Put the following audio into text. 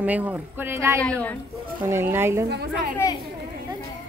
Mejor. Con el nylon. Con el nylon. Vamos a ver.